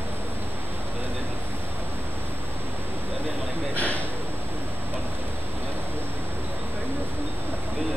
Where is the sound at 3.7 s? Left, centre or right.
Left.